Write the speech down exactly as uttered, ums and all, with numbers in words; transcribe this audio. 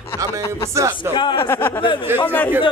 I mean, what's up, though? Sky's the limit.